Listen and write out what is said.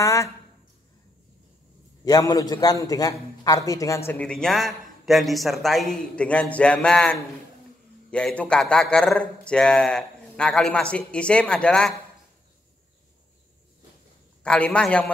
Yang menunjukkan dengan arti dengan sendirinya dan disertai dengan zaman, yaitu kata kerja. Nah, kalimat isim adalah kalimah yang